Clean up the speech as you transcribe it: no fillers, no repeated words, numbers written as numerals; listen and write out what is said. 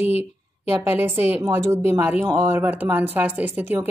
या पहले से मौजूद बीमारियों और वर्तमान स्वास्थ्य स्थितियों के।